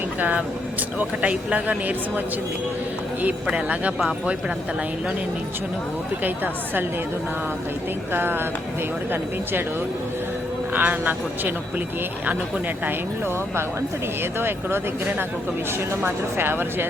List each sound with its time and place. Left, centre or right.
0.2 s speech: right
6.2 s speech: right
8.1 s speech: right
10.8 s speech: right
14.3 s speech: right
16.0 s speech: right